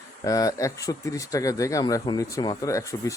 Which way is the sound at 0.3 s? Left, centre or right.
Centre.